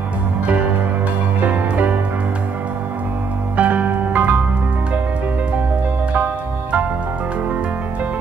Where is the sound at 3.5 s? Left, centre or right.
Right.